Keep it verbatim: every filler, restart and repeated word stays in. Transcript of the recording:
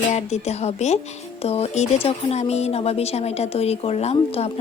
Layer দিতে হবে। তো ঈদে যখন আমি নবাবী সেমাইটা তৈরি করলাম, তো আপনার।